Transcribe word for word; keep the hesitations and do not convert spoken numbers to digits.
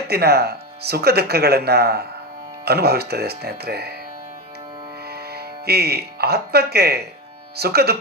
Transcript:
ಜಗತ್ತಿನ ಸುಖ ದುಃಖಗಳನ್ನು ಅನುಭವಿಸ್ತದೆ ಸ್ನೇಹಿತರೆ. ಈ ಆತ್ಮಕ್ಕೆ ಸುಖ ದುಃಖ.